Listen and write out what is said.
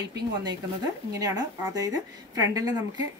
Piping വന്നേക്കുന്നത് ഇങ്ങനെയാണ്. അതായത് ഫ്രണ്ടിൽ നമുക്ക്